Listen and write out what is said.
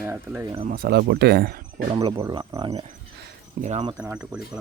நேரத்தில் மசாலா போட்டு குழம்புல போடலாம். வாங்க, கிராமத்து நாட்டுக்கோழி குழம்பு.